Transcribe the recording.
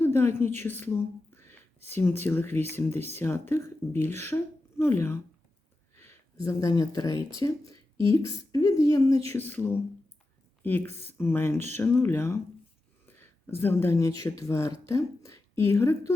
Додатнє число. 7,8 більше нуля. Завдання третє. Х від'ємне число. Х менше нуля. Завдання четверте. Y.